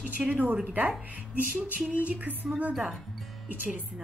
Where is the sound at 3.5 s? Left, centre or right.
Right.